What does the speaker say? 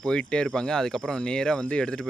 போயிட்டே இருப்பாங்க. அதுக்கப்புறம் நேராக வந்து எடுத்துகிட்டு.